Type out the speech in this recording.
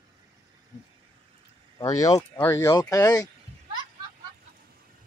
Are you okay?